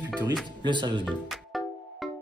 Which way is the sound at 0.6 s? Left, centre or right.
Centre.